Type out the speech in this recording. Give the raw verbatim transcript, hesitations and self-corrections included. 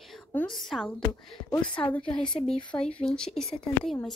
Um saldo. O saldo que eu recebi foi vinte e setenta e um, mas